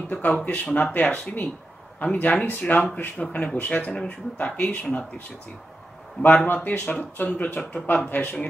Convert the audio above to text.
তো কাউকে শোনাতে আসিনি, আমি জানি শ্রীরামকৃষ্ণ ওখানে বসে আছেন, আমি শুধু তাকেই শোনাতে এসেছি। বার্মাতে শরৎচন্দ্র চট্টোপাধ্যায়ের সঙ্গে।